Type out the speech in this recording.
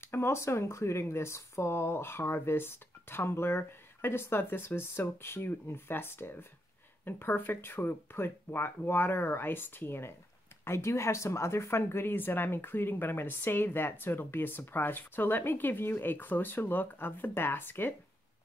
I'm also including this Fall Harvest tumbler. I just thought this was so cute and festive and perfect to put water or iced tea in it. I do have some other fun goodies that I'm including, but I'm going to save that so it'll be a surprise. So let me give you a closer look of the basket.